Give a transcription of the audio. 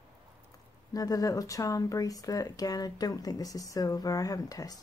Another little charm bracelet. Again, I don't think this is silver. I haven't tested.